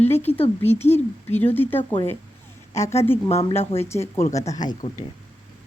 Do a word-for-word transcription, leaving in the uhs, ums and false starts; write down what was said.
উল্লেখিত বিধির বিরোধিতা করে একাধিক মামলা হয়েছে কলকাতা হাইকোর্টে।